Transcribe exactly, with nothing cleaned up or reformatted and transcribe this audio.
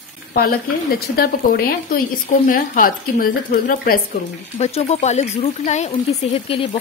पालक के लच्छेदार पकौड़े हैं, तो इसको मैं हाथ की मदद से थोड़ा थोड़ा प्रेस करूंगी। बच्चों को पालक जरूर खिलाएं, उनकी सेहत के लिए।